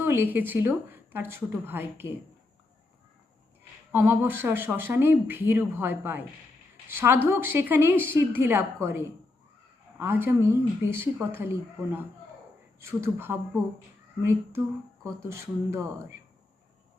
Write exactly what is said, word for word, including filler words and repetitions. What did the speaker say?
লিখেছিল তার ছোট ভাইকে। অমাবস্যার শ্মশানে ভীরু ভয় পায়, সাধক সেখানে সিদ্ধি লাভ করে। আজ আমি বেশি কথা লিখব না, শুধু ভাবব মৃত্যু কত সুন্দর।